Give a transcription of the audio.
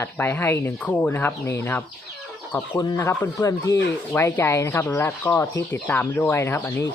จัดไปให้หนึ่งคู่นะครับนี่นะครับ ขอบคุณนะครับเพื่อนๆที่ไว้ใจนะครับ และก็ที่ติดตามด้วยนะครับ อันนี้